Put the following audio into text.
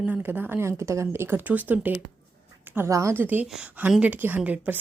కదా అని అంకిత గారు. ఇక్కడ చూస్తుంటే రాజుది 100కి 100%.